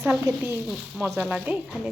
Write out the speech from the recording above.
ঝাল খেতেই মজা লাগে এখানে।